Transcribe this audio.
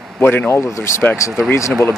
What in all other respects of the reasonable.